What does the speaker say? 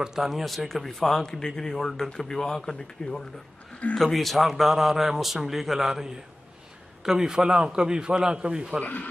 बरतानिया से, कभी वहाँ की डिग्री होल्डर, कभी वहाँ का डिग्री होल्डर, कभी इसहाक डार आ रहा है, मुस्लिम लीगल आ रही है, कभी फलां, कभी फलां, कभी फलां।